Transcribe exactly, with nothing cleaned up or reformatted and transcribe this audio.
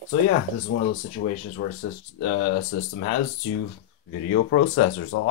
So yeah, this is one of those situations where a, syst- uh, a system has two video processors.